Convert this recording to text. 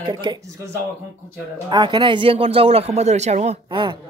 Con dâu không trèo được. À, cái này riêng con dâu là không bao giờ được trèo đúng không? À.